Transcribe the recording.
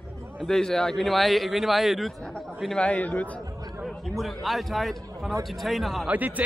En deze, ja, ik weet niet waar hij het doet. Ik weet niet waar hij het doet. Je moet het altijd vanuit je tenen halen. Uit die.